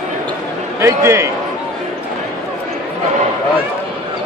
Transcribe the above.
Big D.